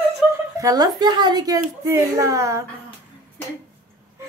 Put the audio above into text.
خلصتي حالك يا ستيلا.